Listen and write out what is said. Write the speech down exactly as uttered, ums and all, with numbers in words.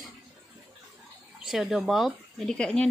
Pseudobulb. Jadi kayaknya.